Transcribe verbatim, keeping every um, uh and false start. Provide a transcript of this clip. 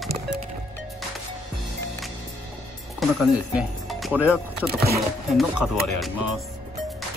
こんな感じですね。これはちょっとこの辺の角割れあります。